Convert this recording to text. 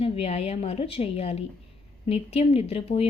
వ్యాయామాలు చేయాలి. నిత్యం నిద్రపోయే.